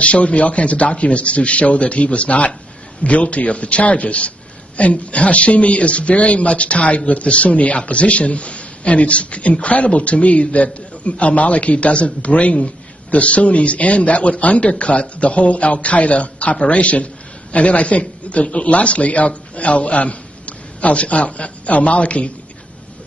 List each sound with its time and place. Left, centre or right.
0.0 s a man's voice: left